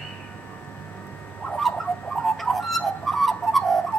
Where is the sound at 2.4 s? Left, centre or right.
Centre.